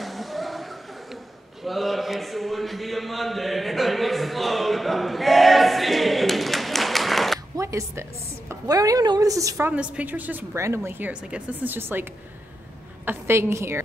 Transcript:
Well, I guess it wouldn't be a Monday if it didn't explode. What is this? I don't even know where this is from. This picture's just randomly here. So I guess this is just a thing here.